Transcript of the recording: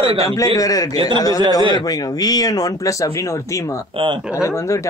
Template வேற இருக்கு. அதை வந்து எத்தனை பேஜ் அது? டவுன்லோட் பண்ணிக்கணும். VN1+ அப்படின்னு ஒரு தீம். அதுக்கு வந்து.